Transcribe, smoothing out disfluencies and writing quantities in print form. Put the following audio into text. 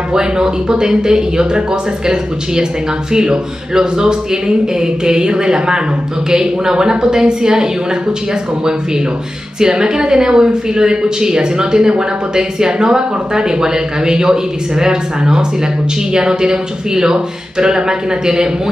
Bueno y potente, y otra cosa es que las cuchillas tengan filo. Los dos tienen que ir de la mano, ¿ok? Una buena potencia y unas cuchillas con buen filo. Si la máquina tiene buen filo de cuchillas y no tiene buena potencia, no va a cortar igual el cabello y viceversa, ¿no? Si la cuchilla no tiene mucho filo, pero la máquina tiene